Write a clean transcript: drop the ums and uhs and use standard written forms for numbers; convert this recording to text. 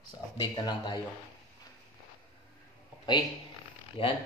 So update na lang tayo. Okay. Yan.